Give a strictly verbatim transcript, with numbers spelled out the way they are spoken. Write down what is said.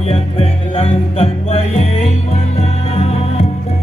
Ya krek langkat waye.